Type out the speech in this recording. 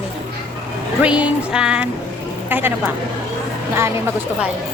Drinks and kahit ano pa na aming magustuhan.